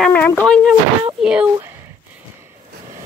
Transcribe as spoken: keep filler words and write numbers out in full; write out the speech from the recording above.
I'm going in without you.